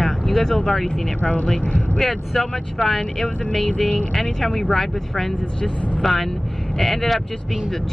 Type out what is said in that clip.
You guys will have already seen it probably. We had so much fun. It was amazing. Anytime we ride with friends, it's just fun. It ended up just being the